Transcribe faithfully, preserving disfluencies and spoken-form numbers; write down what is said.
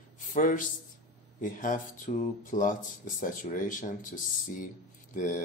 First, we have to plot the saturation to see the